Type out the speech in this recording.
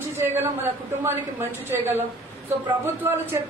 చేయగలం, మన కుటుంబానికి మంచి చేయగలం. సో ప్రభుత్వాలు చెప్పే